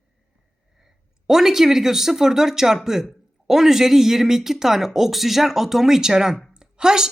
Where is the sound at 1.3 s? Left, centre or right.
Centre.